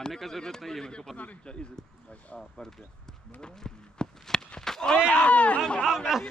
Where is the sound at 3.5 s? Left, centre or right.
Centre.